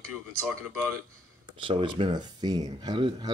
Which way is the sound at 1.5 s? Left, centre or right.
Centre.